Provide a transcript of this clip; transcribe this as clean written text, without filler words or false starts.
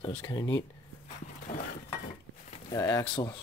That was kind of neat. Got an axle.